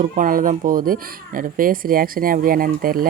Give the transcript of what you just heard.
ஒரு கோணால தான் போகுது. என்னோடய ஃபேஸ் ரியாக்ஷனே அப்படி என்னன்னு தெரில.